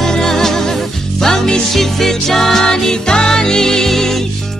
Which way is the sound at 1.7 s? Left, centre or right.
Centre.